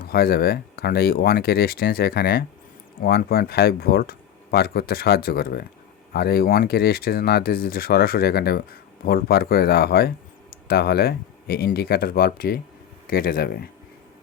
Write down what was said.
হয়ে যাবে, কারণ এই 1K resistance এখানে 1.5 ভোল্ট পার করতে সাহায্য করবে। আর এই 1K resistance না দিয়ে যদি সরাসরি এখানে ভোল্ট পার করে দেওয়া হয়, তাহলে এই ইন্ডিকেটর বাল্বটি কেটে যাবে।